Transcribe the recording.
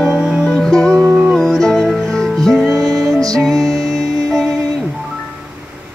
糊的眼睛。